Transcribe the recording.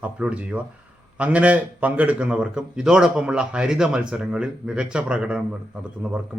Upload ചെയ്യുക. അങ്ങനെ പങ്കെടുക്കുന്നവർക്കും ഇതോടൊപ്പമുള്ള ഹരിത മത്സരങ്ങളിൽ മികച്ച പ്രകടനം നടത്തുന്നവർക്കും.